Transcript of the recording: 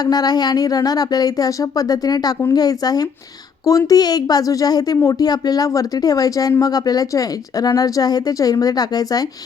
लागणार आहे आणि रनर आपल्याला इथे अशा पद्धतीने टाकून घ्यायचा आहे. कोणतीही एक बाजू जी आहे ती मोठी आपल्याला वरती ठेवायची आहे आणि मग आपल्याला रनर जे आहे ते चैनमध्ये टाकायचं आहे.